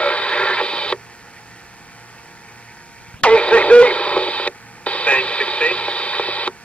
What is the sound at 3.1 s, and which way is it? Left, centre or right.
Radio, left.